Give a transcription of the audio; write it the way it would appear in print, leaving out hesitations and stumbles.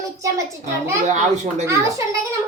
മിച്ചം വെച്ചിട്ടുണ്ട്. നമുക്ക് ആവശ്യമുണ്ടെങ്കിൽ ആവശ്യമുണ്ടെങ്കിൽ.